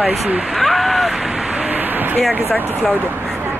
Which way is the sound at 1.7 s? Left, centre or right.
Right.